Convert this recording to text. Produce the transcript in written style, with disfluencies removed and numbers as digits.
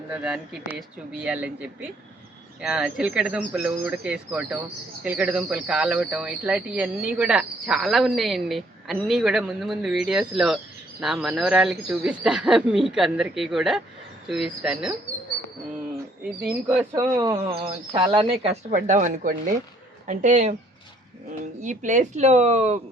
దానికి టేస్ట్ చూపించాలని చెప్పి చిలకడ దుంపలు ఉడకేసుకోవటం, చిలకడ దుంపలు కాలవటం, ఇట్లాంటివన్నీ కూడా చాలా ఉన్నాయండి. అన్నీ కూడా ముందు ముందు వీడియోస్లో నా మనవరాలకి చూపిస్తా, మీకు అందరికీ కూడా చూపిస్తాను. దీనికోసం చాలానే కష్టపడ్డాం అనుకోండి. అంటే ఈ ప్లేస్లో.